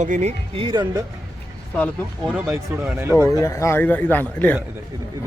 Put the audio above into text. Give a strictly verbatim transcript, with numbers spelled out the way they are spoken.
നമുക്ക് ഇനി ഈ രണ്ട് സ്ഥലത്തും ഓരോ ബൈക്സ് കൂടെ വേണേലും ഓ, ആ, ഇത് ഇതാണ് അല്ലേ? ഇത് ഇത്.